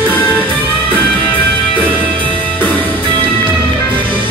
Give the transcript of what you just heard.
(no speech)